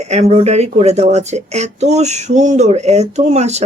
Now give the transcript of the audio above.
Embroidery করে দেওয়া আছে। এত সুন্দর, এত।